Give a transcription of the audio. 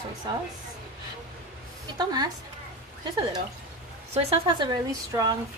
Soy sauce. Poquito más. Just a little. Soy sauce has a really strong